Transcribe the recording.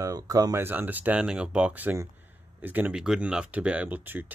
Commey's understanding of boxing is going to be good enough to be able to